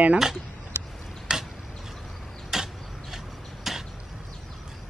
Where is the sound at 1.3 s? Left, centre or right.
Centre.